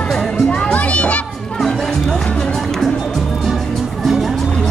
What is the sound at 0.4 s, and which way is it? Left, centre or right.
Music, centre.